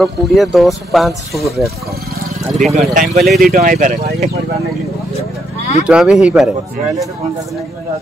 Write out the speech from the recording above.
20, 10, 5 ସବୁ ରେଟ୍ କମ୍। 2 ଟଙ୍କା ଟାଇମ୍ କହିଲେ ବି 2 ଟଙ୍କା ହେଇପାରେ। 2 ଟଙ୍କା ବି ହେଇପାରେ।